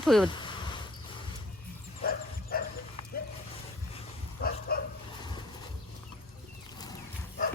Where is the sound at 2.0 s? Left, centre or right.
Left.